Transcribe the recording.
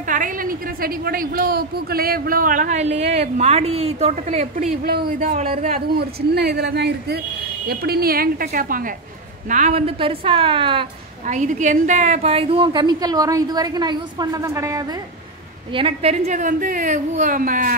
தரையில் நிற்கிற செடி கூட இவ்வளோ பூக்களையே, இவ்வளோ அழகா இல்லையே, மாடி தோட்டத்தில் எப்படி இவ்வளோ இதாக வளருது, அதுவும் ஒரு சின்ன இதில் தான் இருக்குது எப்படின்னு என்கிட்ட கேட்பாங்க. நான் வந்து பெருசாக இதுக்கு எந்த இதுவும் கெமிக்கல் உரம் இது வரைக்கும் நான் யூஸ் பண்ணதும் கிடையாது. எனக்கு தெரிஞ்சது வந்து.